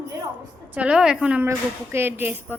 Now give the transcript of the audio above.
চলো এখন আমরা গপুকে ড্রেস।